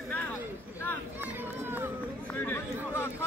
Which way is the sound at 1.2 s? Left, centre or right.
Centre.